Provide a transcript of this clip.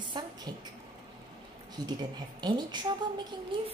Some cake. He didn't have any trouble making new